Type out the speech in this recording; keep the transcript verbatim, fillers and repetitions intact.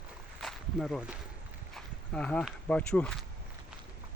Народ. Ага, бачу.